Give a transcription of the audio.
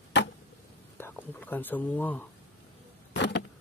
Kita kumpulkan semua.